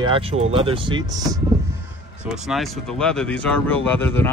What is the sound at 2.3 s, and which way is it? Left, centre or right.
Speech, centre.